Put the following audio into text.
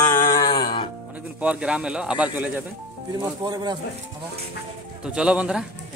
অনেকদিন পর গ্রাম এলো, আবার চলে যাবে। 3 মাস পর এবার আসবে আবার। তো চলো বন্ধুরা।